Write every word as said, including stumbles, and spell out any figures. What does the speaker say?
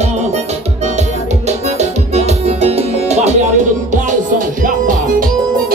Barbearia do Thalisson Japa.